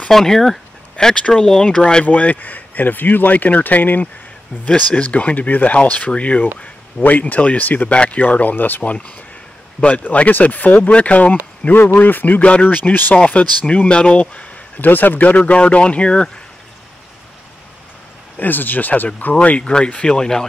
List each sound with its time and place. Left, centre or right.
0.1 s speech: centre
0.9 s speech: centre
2.0 s speech: left
4.6 s speech: left
7.9 s speech: left
8.2 s speech: left
9.8 s speech: left
11.7 s speech: left
13.1 s speech: left
14.8 s speech: left
18.4 s speech: left
19.3 s speech: left